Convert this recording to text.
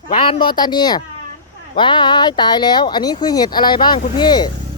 หวานบอตาเนีย ว้ายตายแล้ว อันนี้คือเห็ดอะไรบ้างคุณพี่?